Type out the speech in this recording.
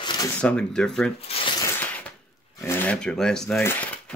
It's something different. And after last night,